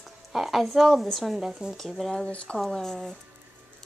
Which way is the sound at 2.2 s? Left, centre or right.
Left.